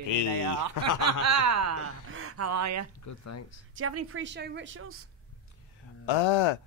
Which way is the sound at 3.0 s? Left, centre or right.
Left.